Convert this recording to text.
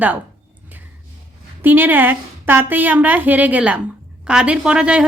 দাও। 3-এর 1, তাতেই আমরা হেরে গেলাম। কাদের পরাজয়?